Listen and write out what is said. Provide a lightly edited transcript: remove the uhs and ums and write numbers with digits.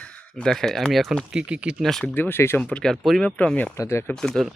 দেখাই আমি এখন কি কি কীটনাশক দেবো সেই সম্পর্কে, আর পরিমাপটা আমি আপনাদের এখন।